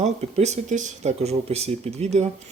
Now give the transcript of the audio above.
Підписуйтесь, також в описі під відео.